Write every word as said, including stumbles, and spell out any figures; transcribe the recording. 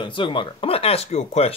Circle Marker, I'm gonna ask you a question.